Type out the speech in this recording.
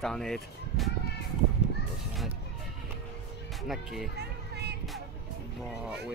Da nicht. Das ist nicht. Na geh. Wow.